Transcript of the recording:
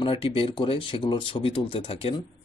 ক্যামেরাটি বের করে সেগুলোর ছবি তুলতে থাকেন।